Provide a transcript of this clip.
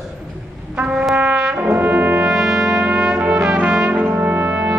(no speech)